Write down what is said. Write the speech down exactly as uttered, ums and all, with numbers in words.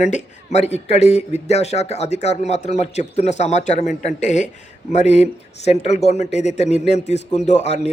అండి. మరి ఇక్కడి విద్యాశాఖ అధికారులు మాత్రం మరి చెప్తున్న సమాచారం ఏంటంటే, మరి సెంట్రల్ గవర్నమెంట్ ఏదైతే నిర్ణయం తీసుకుందో ఆ.